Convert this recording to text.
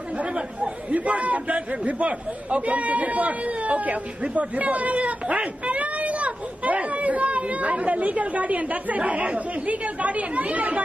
Report. Report. Okay. Report. Okay. Report. Report. Hey! I'm the legal guardian. That's it. Legal guardian. Legal guardian.